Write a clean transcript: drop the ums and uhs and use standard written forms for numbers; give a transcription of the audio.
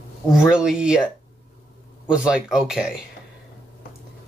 Really was like, okay.